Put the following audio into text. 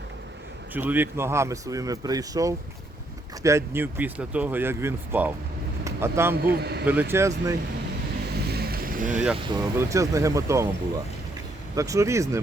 Чоловік ногами своїми прийшов 5 днів після того, як він впав. А там був величезний, як то, величезна гематома була. Так що різне.